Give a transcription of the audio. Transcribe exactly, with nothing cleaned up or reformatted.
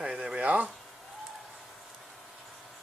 Okay, there we are.